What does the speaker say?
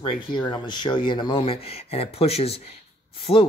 Right here, and I'm going to show you in a moment, and it pushes fluid.